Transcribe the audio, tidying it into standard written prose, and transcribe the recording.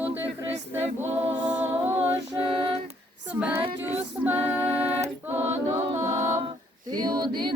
Ти, Христе Боже, смертю смерть подолав, ти один.